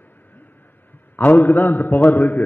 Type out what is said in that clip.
அவருக்கு தான் அந்த பவர் இருக்கு.